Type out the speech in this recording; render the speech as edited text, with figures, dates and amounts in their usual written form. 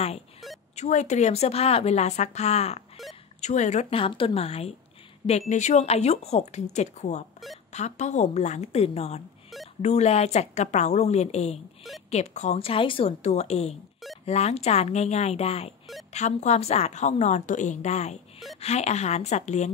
ช่วยเตรียมเสื้อผ้าเวลาซักผ้า ช่วยรดน้ำต้นไม้ เด็กในช่วงอายุ 6-7 ขวบ พับผ้าห่มหลังตื่นนอน ดูแลจัดกระเป๋าโรงเรียนเอง เก็บของใช้ส่วนตัวเอง ล้างจานง่ายๆได้ ทำความสะอาดห้องนอนตัวเองได้ ให้อาหารสัตว์เลี้ยง